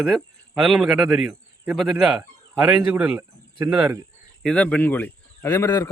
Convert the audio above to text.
அதெல்லாம் நம்மளுக்கு கரெக்டாக தெரியும். இது இப்போ தெரியுதா? அரை இன்ச்சு கூட இல்லை, சின்னதாக இருக்குது. இதுதான் பெண் கோழி. அதே மாதிரி ஒரு.